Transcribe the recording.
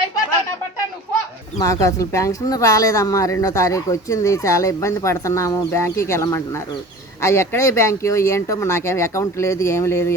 మాకు అసలు పెన్షన్ రాలేదమ్మా, 2వ తారీఖు వచ్చింది, చాలా ఇబ్బంది పడుతున్నాము. బ్యాంకుకి వెళ్ళమంటున్నారు. అది ఎక్కడే బ్యాంకు ఏంటో నాకేం అకౌంట్ లేదు, ఏమి లేదు.